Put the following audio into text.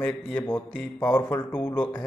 एक ये बहुत ही पावरफुल टूल है।